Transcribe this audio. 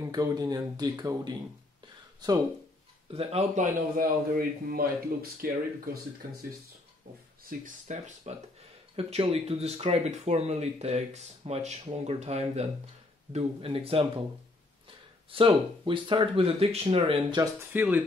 Encoding and decoding. So the outline of the algorithm might look scary because it consists of 6 steps, but actually to describe it formally takes much longer time than do an example. So we start with a dictionary and just fill it.